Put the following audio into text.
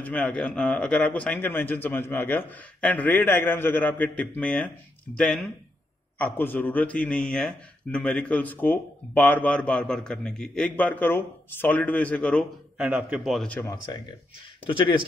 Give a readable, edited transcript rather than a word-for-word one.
में आ गया, अगर आपको साइन कन्वेंशन समझ में आ गया एंड रे डायग्राम्स अगर आपके टिप में है, then आपको जरूरत ही नहीं है न्यूमेरिकल्स को बार बार बार बार करने की। एक बार करो, सॉलिड वे से करो एंड आपके बहुत अच्छे मार्क्स आएंगे। तो चलिए।